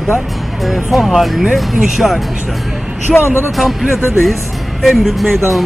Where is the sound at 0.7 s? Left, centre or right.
Centre.